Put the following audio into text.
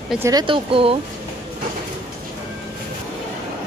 Jare tuku.